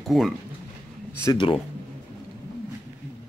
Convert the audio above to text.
يكون صدره.